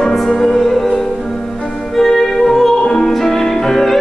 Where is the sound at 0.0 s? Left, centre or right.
Centre.